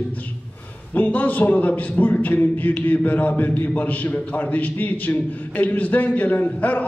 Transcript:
Bundan sonra da biz bu ülkenin birliği, beraberliği, barışı ve kardeşliği için elimizden gelen her